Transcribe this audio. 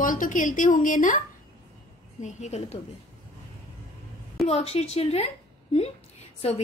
Ball तो खेलते होंगे ना? नहीं, ये गलत हो गया। Worksheet children. So.